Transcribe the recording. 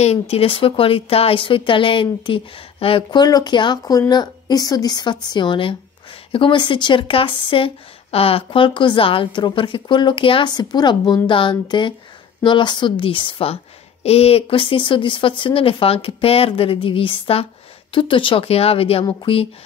Le sue qualità, i suoi talenti, quello che ha con insoddisfazione. È come se cercasse qualcos'altro, perché quello che ha, seppur abbondante, non la soddisfa, e questa insoddisfazione le fa anche perdere di vista tutto ciò che ha. Vediamo qui.